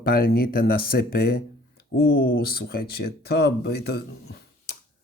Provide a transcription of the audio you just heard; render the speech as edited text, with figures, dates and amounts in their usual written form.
Kopalni, te nasypy. Słuchajcie, to.